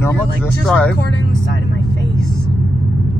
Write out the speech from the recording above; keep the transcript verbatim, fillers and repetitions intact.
You're like Normal, just just drive. recording the side of my face.